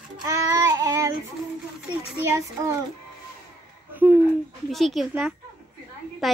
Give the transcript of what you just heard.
I am 6 years old. Bishi cute na?